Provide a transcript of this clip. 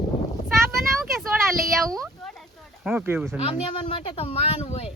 સા બનાવું કે સોડા લઈ આવું? હું પીવું છે? આ મહેમાન માટે તો માન હોય.